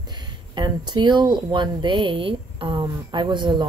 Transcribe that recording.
Until one day I was alone.